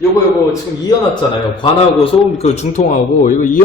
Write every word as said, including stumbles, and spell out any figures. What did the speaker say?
요거 요거 지금 이어놨잖아요. 관하고 소음 그 중통하고 이거 이어.